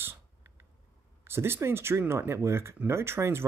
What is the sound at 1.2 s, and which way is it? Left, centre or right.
Speech, right.